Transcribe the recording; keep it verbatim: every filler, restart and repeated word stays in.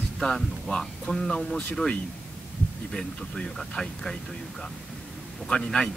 じたのは、こんな面白いイベントというか大会というか他にないな。